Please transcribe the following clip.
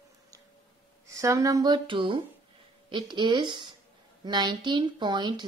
Sum number 2, it is 19.